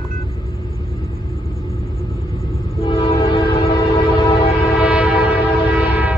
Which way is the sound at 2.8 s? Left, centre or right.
Left.